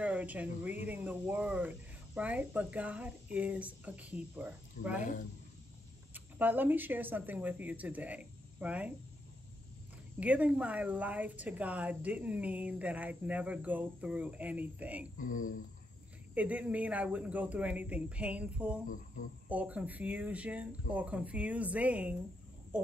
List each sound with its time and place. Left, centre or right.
0.0 s a woman's voice: centre
6.1 s speech: centre
10.2 s a woman's voice: centre
15.1 s speech: left
16.3 s a woman's voice: centre